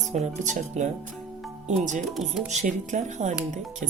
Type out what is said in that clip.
Sonra bıçakla ince uzun şeritler halinde keselim.